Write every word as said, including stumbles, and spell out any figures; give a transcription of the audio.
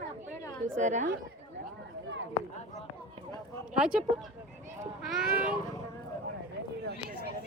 చూసారా? హాయ్ చెప్పు.